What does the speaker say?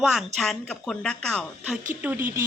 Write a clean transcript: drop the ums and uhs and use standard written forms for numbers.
หว่างฉันกับคนรักเก่า เธอคิดดูดีๆ